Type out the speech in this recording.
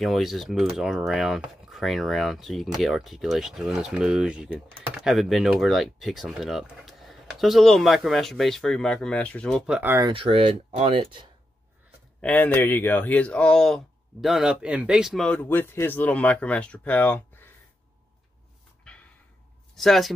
Can always just move his arm around, crane around, so you can get articulation. So when this moves, you can have it bend over, like pick something up. So it's a little Micromaster base for your Micromasters, and we'll put Irontread on it. And there you go. He is all done up in base mode with his little Micromaster pal. Size.